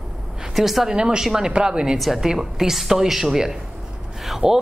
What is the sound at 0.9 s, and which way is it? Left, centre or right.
A woman's voice, right.